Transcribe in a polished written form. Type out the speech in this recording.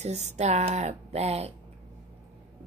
To start back.